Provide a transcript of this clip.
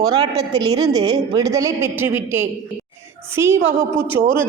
போராட்டத்திலிருந்து விடுதலை பெற்றுவிட்டேன். சி வகுப்பு சோறு.